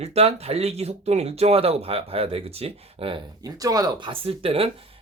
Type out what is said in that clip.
일단 달리기 속도는 일정하다고 봐야 돼, 그치? 예, 일정하다고 봤을 때는.